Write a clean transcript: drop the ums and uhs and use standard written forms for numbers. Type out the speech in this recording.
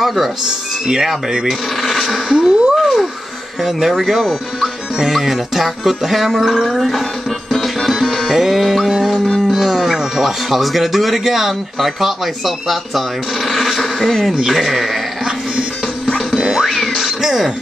Progress. Yeah, baby. Woo! And there we go. And attack with the hammer. And oh, I was gonna do it again, but I caught myself that time. And yeah.